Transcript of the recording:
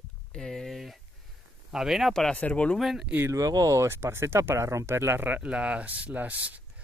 Avena para hacer volumen y luego esparceta para romper las